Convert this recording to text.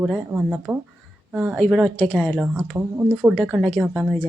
കൂടെ വന്നപ്പോൾ ഇവിടെ ഒറ്റയ്ക്കായല്ലോ, അപ്പം ഒന്ന് ഫുഡൊക്കെ ഉണ്ടാക്കി നോക്കാമെന്ന് വിചാരിച്ചു.